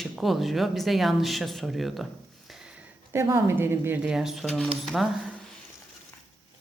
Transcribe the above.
Şıkkı oluyor. Bize yanlışı soruyordu. Devam edelim bir diğer sorumuzla.